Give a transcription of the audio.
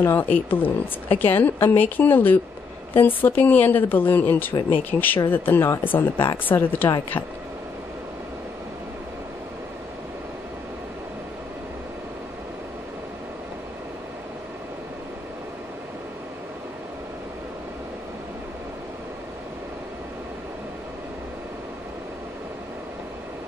On all 8 balloons. Again, I'm making the loop, then slipping the end of the balloon into it, making sure that the knot is on the back side of the die cut.